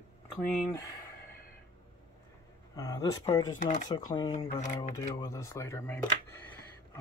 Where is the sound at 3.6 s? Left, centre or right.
Left.